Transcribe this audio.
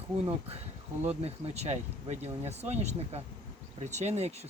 Рахунок холодних ночей, виділення соняшника, причини, якщо